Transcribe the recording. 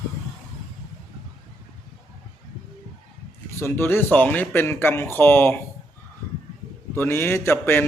ส่วนตัวที่ 2 นี้เป็นกำคอ ตัวนี้จะเป็น